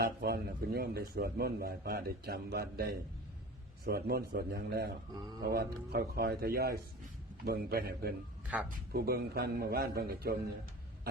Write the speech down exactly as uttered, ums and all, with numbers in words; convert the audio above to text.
พักผ่อนนะคุณโยมได้สวดมนต์ไหว้พระได้จำวัดได้ สวดมนต์สวดหยังแล้ว เพราะว่าค่อยๆทยอย เบิ่งไปให้เพิ่น ครับ ผู้เบิ่งพันเมื่อวานเพิ่นก็จมเนี่ย